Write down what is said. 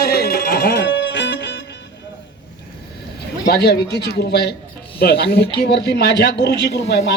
आहा. माझ्या विकीची कृपा आहे. बर. आणि विकीवरती माझ्या गुरुची कृपा आहे.